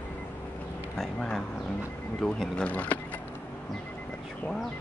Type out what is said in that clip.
ไหลมากนะครับไม่รู้เห็นกันหรือเปล่า ชวบ